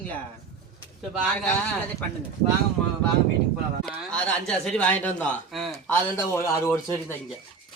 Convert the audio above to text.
சரி, வாங்க. அதை பண்ணுங்க. வாங்க வாங்க, வீட்டுக்கு போலாம் வாங்க. அது அஞ்சாறு செடி வாங்கிட்டு வந்தோம். அது தான் அது ஒரு செடி தான் இங்கே.